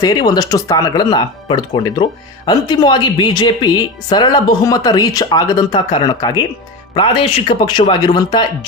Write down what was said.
ಸೇರಿ ಒಂದಷ್ಟು ಸ್ಥಾನಗಳನ್ನು ಪಡೆದುಕೊಂಡಿದ್ರು. ಅಂತಿಮವಾಗಿ ಬಿಜೆಪಿ ಸರಳ ಬಹುಮತ ರೀಚ್ ಆಗದಂತಹ ಕಾರಣಕ್ಕಾಗಿ ಪ್ರಾದೇಶಿಕ ಪಕ್ಷವಾಗಿರುವಂಥ